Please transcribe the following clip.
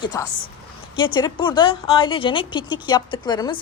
Tas getirip burada ailecenek piknik yaptıklarımız.